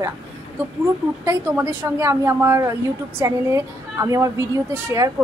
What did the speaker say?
তো পুরো ট্যুরটাই তোমাদের সঙ্গে আমি আমার ইউটিউব চ্যানেলে, আমি আমার ভিডিওতে শেয়ার।